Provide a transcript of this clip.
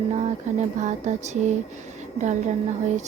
এখানে ভাত আছে, ডাল রান্না হয়েছে।